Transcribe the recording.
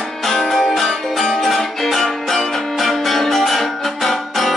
(no speech)